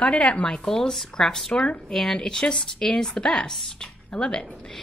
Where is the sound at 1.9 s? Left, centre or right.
Centre.